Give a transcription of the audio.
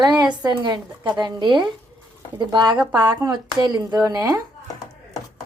వేస్తాను కదండి, ఇది బాగా పాకం వచ్చేయాలి ఇందులోనే.